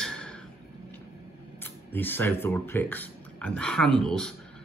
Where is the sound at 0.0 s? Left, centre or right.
Centre.